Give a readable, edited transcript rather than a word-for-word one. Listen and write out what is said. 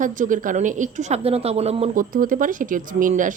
যোগের কারণে একটু সাবধানতা অবলম্বন করতে হতে পারে, সেটি হচ্ছে মীন রাশি।